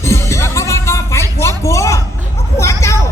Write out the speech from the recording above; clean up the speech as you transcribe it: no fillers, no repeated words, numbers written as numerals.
แล้วเขาว่าต่อไปผัวกู ผัวเจ้า